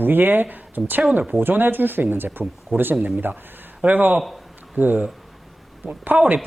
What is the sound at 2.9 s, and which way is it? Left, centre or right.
Speech, right.